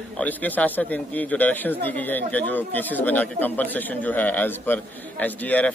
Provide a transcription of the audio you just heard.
और इसके साथ साथ इनकी जो डायरेक्शंस दी गई है, इनके जो केसेस बना के कंपनसेशन जो है as per SDRF।